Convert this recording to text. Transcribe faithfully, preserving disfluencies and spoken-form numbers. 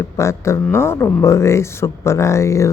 பார்த்துருந்தோம். ரொம்பவே சூப்பராக.